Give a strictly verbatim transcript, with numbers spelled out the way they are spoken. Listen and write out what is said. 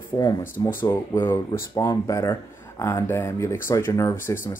Performance. The muscle will respond better, and um, you'll excite your nervous system.